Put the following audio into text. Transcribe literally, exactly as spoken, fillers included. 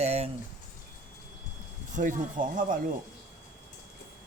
ดง เคยถูกของหรือเปล่าลูก